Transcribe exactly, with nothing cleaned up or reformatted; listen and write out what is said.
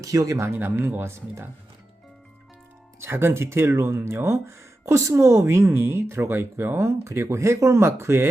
기억에 많이 남는 것 같습니다. 작은 디테일로는요, 코스모 윙이 들어가 있고요. 그리고 해골 마크에